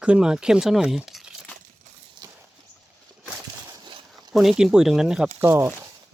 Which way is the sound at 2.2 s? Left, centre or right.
Right.